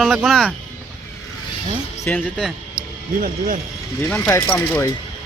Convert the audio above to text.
লাগবো না সিএনজিতে? বিমান বিমান। বিমান পাই পাম কই?